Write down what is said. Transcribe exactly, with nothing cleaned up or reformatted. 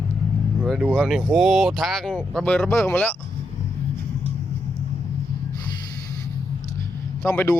ไปดูครับนี่โหทางระเบิดระเบ้อหมดแล้ว ต้องไปดู